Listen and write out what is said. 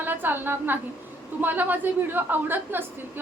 मला चालणार नाही. तुम्हाला माझे व्हिडिओ आवडत नसतील.